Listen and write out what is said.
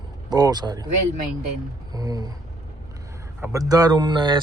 બહુ સારી. વેલ મેન્ટેન. આ બધા રૂમના.